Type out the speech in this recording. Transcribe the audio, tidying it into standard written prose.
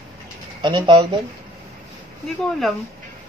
Ano yung tawag doon? Hindi ko alam.